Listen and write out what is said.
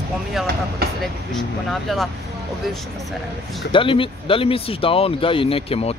Pominjala, tako da se ne bih više ponavljala, o bivšima sve najlepše. Da li misliš da on gaji neke motive?